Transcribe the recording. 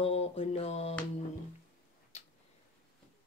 În